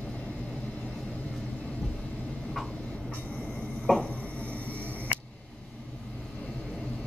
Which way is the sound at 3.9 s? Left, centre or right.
Centre.